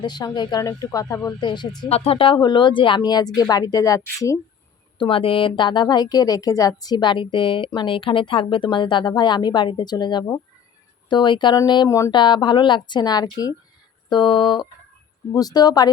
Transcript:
সঙ্গে এই কারণে একটু কথা বলতে এসেছি। কথাটা হলো যে আমি আজকে বাড়িতে যাচ্ছি, তোমাদের দাদাভাইকে রেখে যাচ্ছি বাড়িতে, মানে এখানে থাকবে তোমাদের দাদাভাই, আমি বাড়িতে চলে যাব। তো ওই কারণে মনটা ভালো লাগছে না আর কি। তো বুঝতেও পারি।